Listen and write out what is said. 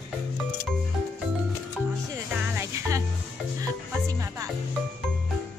好，谢谢大家来看。What's in my bag？